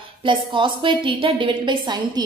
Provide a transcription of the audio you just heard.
plus cos square theta divided by sin theta.